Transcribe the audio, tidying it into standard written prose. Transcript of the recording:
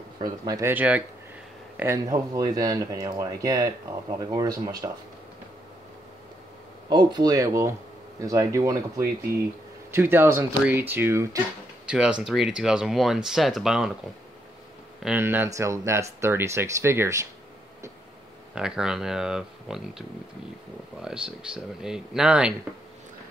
for my paycheck. And hopefully then, depending on what I get, I'll probably order some more stuff. Hopefully I will, because I do want to complete the 2003 to 2001 set of Bionicle. And that's 36 figures. I currently have 1, 2, 3, 4, 5, 6, 7, 8, 9.